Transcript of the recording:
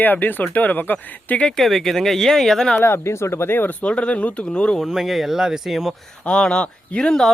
அப்படின்னு சொல்லிட்டு ஒரு பக்கம் திகைக்க வைக்குதுங்க. ஏன் எதனால் அப்படின்னு சொல்லிட்டு பார்த்தீங்கன்னா இவர் சொல்கிறது 100க்கு 100 உண்மைங்க எல்லா விஷயமும். ஆனால் இருந்தாலும்.